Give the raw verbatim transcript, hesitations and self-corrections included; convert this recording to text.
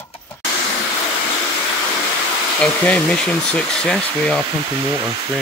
Okay, mission success. We are pumping water.